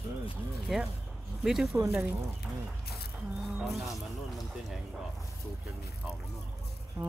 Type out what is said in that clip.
Birds, yeah. Yeah. Beautiful, darling. Oh, yeah. ตอนน้ำมันนู่นมันจะแห้งก็สูบจากนี่เข้าไปนู่น อ๋